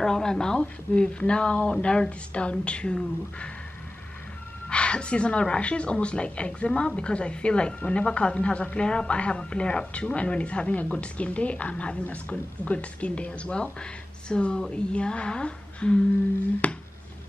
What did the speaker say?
Around my mouth, we've now narrowed this down to seasonal rashes, almost like eczema, because I feel like whenever Calvin has a flare up, I have a flare up too, and when he's having a good skin day, I'm having a good skin day as well. So yeah.